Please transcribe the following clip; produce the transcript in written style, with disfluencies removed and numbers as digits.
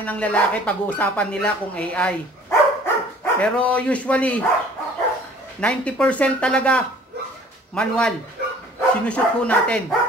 Ng lalaki, pag-uusapan nila kung AI. Pero usually, 90% talaga manual. Sinushoot po natin.